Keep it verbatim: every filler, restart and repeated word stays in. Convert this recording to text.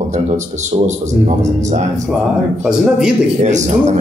Encontrando outras pessoas, fazendo novas amizades. Claro, fazendo a vida, que nem tu.